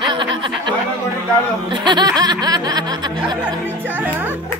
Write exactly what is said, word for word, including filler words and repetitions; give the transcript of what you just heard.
Habla con Ricardo.